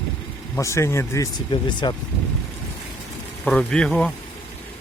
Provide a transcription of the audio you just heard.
В машині 250 пробігу.